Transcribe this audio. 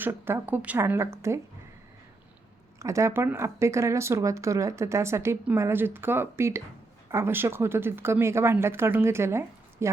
शकता, खूप छान लागते. आता आपण आप्पे करायला सुरुवात करूया. तर त्यासाठी मला जितकं पीठ आवश्यक होतं तितकं मी एका भांड्यात काढून घेतलेलं आहे.